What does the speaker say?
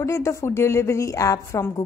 Downloaded the food delivery app from Google.